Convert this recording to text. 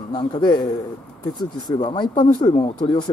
なんかで手続きすれば、一般の人でも取り寄せ